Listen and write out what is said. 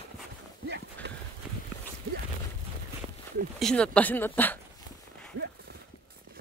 신났다, 신났다.